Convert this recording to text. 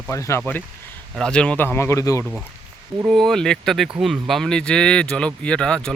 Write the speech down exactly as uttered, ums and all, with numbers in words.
পারি না পারি, রাজের মতো হামাগুড়ি দিয়ে উঠবো। পুরো লেকটা দেখুন, বামনি যে জল ইয়েটা জল।